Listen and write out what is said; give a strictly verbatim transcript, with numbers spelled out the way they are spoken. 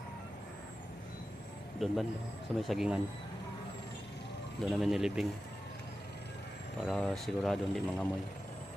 Doon banda sa may sagingan. Doon namin nilibing para sigurado hindi mangamoy.